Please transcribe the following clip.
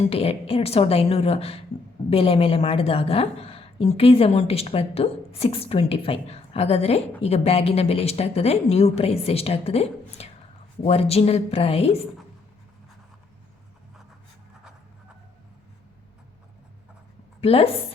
2500 ಬೆಲೆ ಮೇಲೆ ಮಾಡಿದಾಗ ಇನ್ಕ್ರೀಸ್ ಅಮೌಂಟ್ ಎಷ್ಟು ಬಂತು? 625. ಹಾಗಾದರೆ ಈಗ ಬ್ಯಾಗಿನ ಬೆಲೆ ಎಷ್ಟಾಗ್ತದೆ? ನ್ಯೂ ಪ್ರೈಸ್ ಎಷ್ಟಾಗ್ತದೆ? Original price plus.